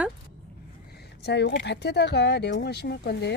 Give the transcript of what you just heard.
자, 요거 밭에다가 레옹을 심을 건데요.